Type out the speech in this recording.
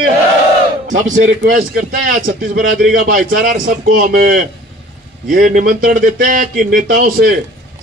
सबसे रिक्वेस्ट करते हैं, यहाँ 36 बरादरी का भाईचारा, और सबको हमें ये निमंत्रण देते हैं कि नेताओं से।